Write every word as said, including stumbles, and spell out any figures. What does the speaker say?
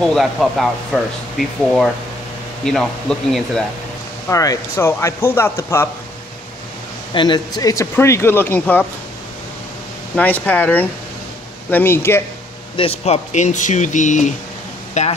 Pull that pup out first before, you know, looking into that. All right, so I pulled out the pup, and it's, it's a pretty good looking pup. Nice pattern. Let me get this pup into the basket.